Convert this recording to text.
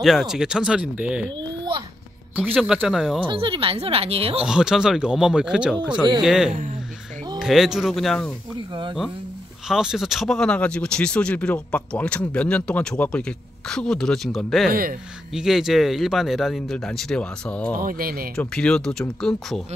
야, 이게 천설인데 우와. 부기전 같잖아요. 천설이 만설 아니에요? 천설 이게 어마어마하게 크죠. 그래서 예. 이게 대주로 그냥 뿌리가 하우스에서 처박아 놔가지고 질소질비료 막 왕창 몇 년 동안 줘갖고 이게 크고 늘어진 건데 네. 이게 이제 일반 애란인들 난실에 와서 네네. 좀 비료도 좀 끊고.